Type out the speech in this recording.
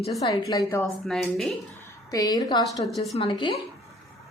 Inches హైట్లో అయితే వస్తున్నాయండి. పెయిర్ కాస్ట్ వచ్చేసి మనకి